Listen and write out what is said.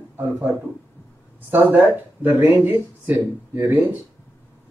alpha 2 such that the range is same. ये range.